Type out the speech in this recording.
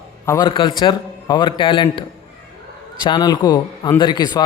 Our culture our talent ఛానల్కు అందరికీ స్వాగతం.